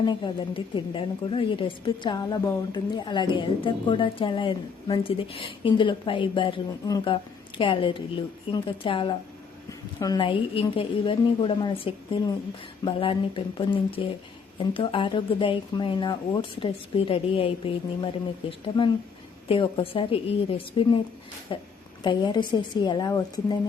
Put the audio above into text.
కాదండి, తినడానికి కూడా ఈ రెసిపీ చాలా బాగుంటుంది. అలాగే హెల్త్ కూడా చాలా మంచిది. ఇందులో ఫైబర్, ఇంకా క్యాలరీలు ఇంకా చాలా ఉన్నాయి. ఇంకా ఇవన్నీ కూడా మన శక్తిని, బలాన్ని పెంపొందించే ఎంతో ఆరోగ్యదాయకమైన oats recipe ready అయిపోయింది. మరి మీకు ఇష్టమైతే ఒకసారి ఈ రెసిపీని తయారు చేసి ఎలా వచ్చిందని.